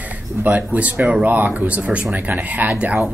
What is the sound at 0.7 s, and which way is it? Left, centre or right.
Speech, right.